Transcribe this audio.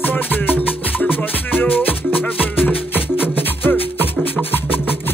Sunday, we continue heavily. Hey.